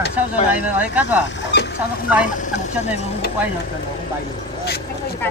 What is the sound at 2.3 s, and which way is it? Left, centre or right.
Speech, left.